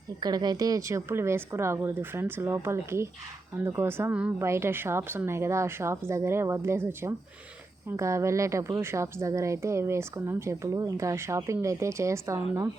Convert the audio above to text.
ఇక్కడికైతే చెప్పులు వేసుకురాకూడదు ఫ్రెండ్స్ లోపలికి, అందుకోసం బయట షాప్స్ ఉన్నాయి కదా, ఆ షాప్స్ దగ్గరే వదిలేసి వచ్చాం. ఇంకా వెళ్ళేటప్పుడు షాప్స్ దగ్గర అయితే వేసుకున్నాం చెప్పులు. ఇంకా షాపింగ్ అయితే చేస్తూ ఉన్నాం.